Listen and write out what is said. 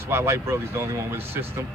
That's why Light Broly's the only one with a system.